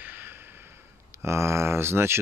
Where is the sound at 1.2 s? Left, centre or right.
Right.